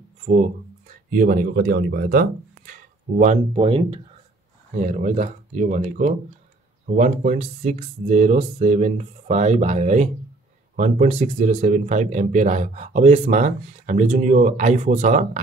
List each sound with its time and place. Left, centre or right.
0.2 s speech: right
3.5 s speech: right